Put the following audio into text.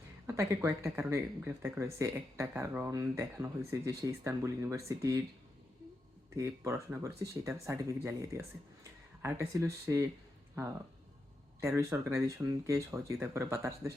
তাকে কয়েকটা কারণে গ্রেফতার করা হয়েছে। একটা কারণ দেখানো হয়েছে যে সে ইস্তানবুল ইউনিভার্সিটিতে পড়াশোনা করেছে, সেটার সার্টিফিকেট জালিয়াতি আছে। আরেকটা ছিল সে টেররিস্ট অর্গানাইজেশনকে সহযোগিতা করে বা তার সাথে।